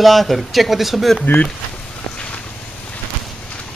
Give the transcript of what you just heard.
Later, check wat is gebeurd, dude.